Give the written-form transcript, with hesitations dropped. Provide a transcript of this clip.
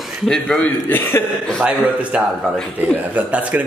Hey, bro, if I wrote this down and brought it to David, I thought that's going to